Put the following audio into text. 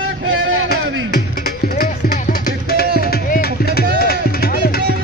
کھوالے دا وی۔ دیکھو، اوہ کہندے۔